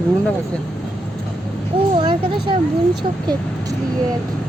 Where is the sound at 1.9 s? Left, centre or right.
Right.